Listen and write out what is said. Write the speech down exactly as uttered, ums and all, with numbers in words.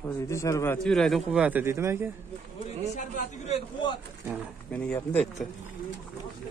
O'zingni sharbati, yurakning quvvati deydimi aka? Sharbati yurakning quvvati. Mana meni gapimni aytdi.